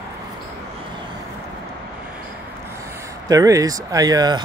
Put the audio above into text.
There is a